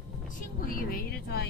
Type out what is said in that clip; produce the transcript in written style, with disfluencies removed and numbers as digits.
친구 이게 왜 이래 좋아해?